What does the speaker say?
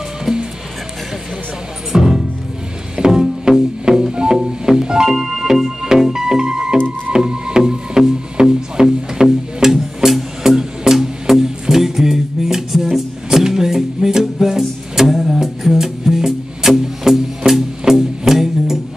You gave me a test to make me the best that I could be. They knew.